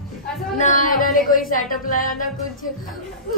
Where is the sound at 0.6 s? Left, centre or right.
Left.